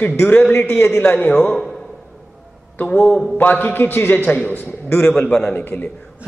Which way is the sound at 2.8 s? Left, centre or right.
Left.